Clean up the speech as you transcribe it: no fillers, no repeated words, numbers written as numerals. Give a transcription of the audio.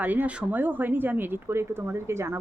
পারিনি, আর সময়ও হয়নি যে আমি এডিট করে একটু তোমাদেরকে জানাবো।